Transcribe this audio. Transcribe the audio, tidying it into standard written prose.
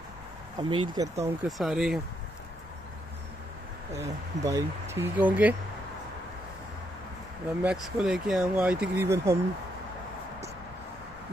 उम्मीद करता हूँ कि सारे भाई ठीक होंगे। मैं मैक्स को लेके आया हूँ आज। तकरीबन हम।